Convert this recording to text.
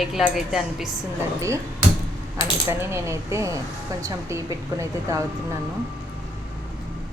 లాగైతే అనిపిస్తుందండి. అందుకని నేనైతే కొంచెం టీ పెట్టుకుని అయితే తాగుతున్నాను.